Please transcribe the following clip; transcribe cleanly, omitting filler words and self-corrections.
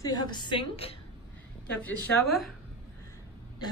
So you have a sink, you have your shower, you